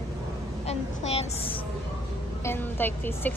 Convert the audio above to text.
And plants in like these 6